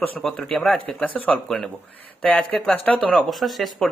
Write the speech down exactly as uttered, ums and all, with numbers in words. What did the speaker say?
প্রশ্নপত্রটি আমরা আজকের ক্লাসে সলভ করে নেব। তাই আজকের ক্লাসটাও তোমরা অবশ্যই শেষ।